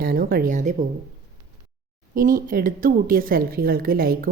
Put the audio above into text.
കഴിയാതെ പോകും. ഇനി എടുത്തുകൂട്ടിയ സെൽഫികൾക്ക് ലൈക്കും.